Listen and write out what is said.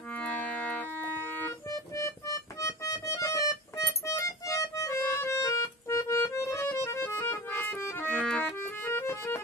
(no speech)